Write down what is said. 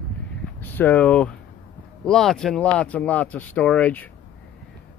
So lots and lots and lots of storage.